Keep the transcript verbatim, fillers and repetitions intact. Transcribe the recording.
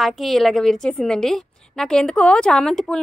ఆకి ఇలాగ విరిచేసిందండి. నాకు ఎందుకో చామంతి పూలు.